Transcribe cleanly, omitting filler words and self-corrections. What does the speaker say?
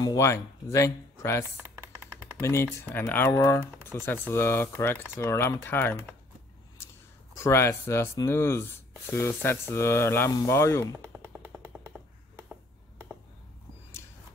1. Then press minute and hour to set the correct alarm time. Press the snooze to set the alarm volume.